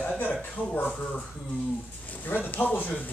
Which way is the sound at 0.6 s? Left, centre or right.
Left.